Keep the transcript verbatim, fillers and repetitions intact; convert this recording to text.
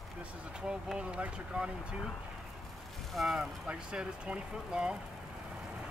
This is a twelve volt electric awning too. Um, like I said, it's twenty foot long.